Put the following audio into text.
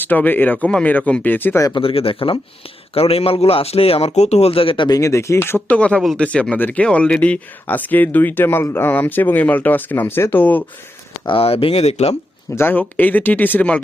হবে এরকম, আমি এরকম পেয়েছি, তাই আপনাদেরকে দেখালাম। কারণ এই মালগুলো আসলে আমার কৌতূহল জায়গাটা ভেঙে দেখি। সত্য কথা বলতেছি আপনাদেরকে, অলরেডি আজকে দুইটা মাল নামছে এবং এই মালটাও আজকে নামছে, তো ভেঙে দেখলাম। যাই হোক, এই যে টিটিসির মালটা।